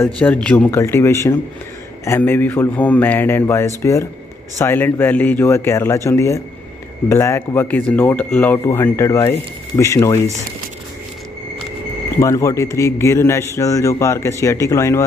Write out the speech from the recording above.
Culture jhum cultivation. MAB full form man and biosphere. Silent Valley जो है केरला च होंदी है। Black buck is not allowed to hunted by Bishnois. 143 Gir national जो park Asiatic lion.